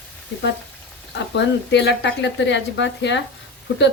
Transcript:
हे आपण तेलात टाकल्या तरी अजिबात ह्या फुटत.